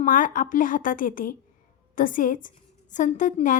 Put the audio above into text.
माळ आपल्या हातात येते. तसेच संत ज्ञान.